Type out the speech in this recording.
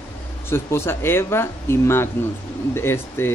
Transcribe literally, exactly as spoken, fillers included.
Su esposa Eva y Magnus. Este.